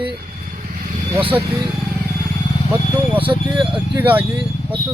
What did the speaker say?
ವಸತಿ ಮತ್ತು ವಸತಿ ಹಕ್ಕಿಗಾಗಿ ಮತ್ತು.